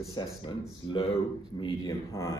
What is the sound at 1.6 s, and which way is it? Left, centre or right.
Speech, centre.